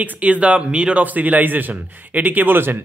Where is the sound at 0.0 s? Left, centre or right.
Right.